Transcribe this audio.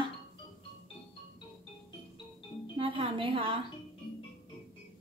น่าทานไหมคะ?